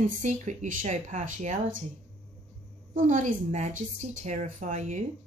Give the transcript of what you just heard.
In secret you show partiality. Will not his majesty terrify you?